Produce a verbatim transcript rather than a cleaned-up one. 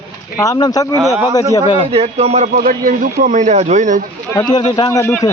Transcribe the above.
આમ નામ થકવી દે પગથિયા પહેલા. એક તો અમારા પગથિયા દુખવા માંડ્યા જોઈને જ. અત્યારથી ટાંગા દુખે.